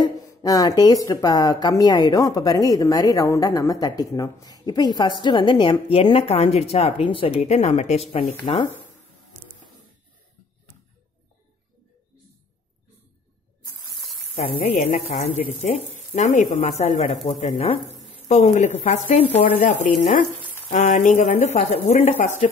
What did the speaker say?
Taste கம்மியாயிடும். அப்போ பாருங்க, இது மாதிரி ரவுண்டாக நம்ம தட்டிக்கணும். இப்போ ஃபஸ்ட்டு வந்து எண்ணெய் காஞ்சிடுச்சா அப்படின்னு சொல்லிட்டு நம்ம டெஸ்ட் பண்ணிக்கலாம். பாருங்க, எண்ணெய் காஞ்சிடுச்சு. நாம இப்போ மசால் வடை போட்டுடலாம். இப்போ உங்களுக்கு ஃபஸ்ட் டைம் போடுறது அப்படின்னா நீங்கள் வந்து உருண்டை ஃபஸ்ட்டு.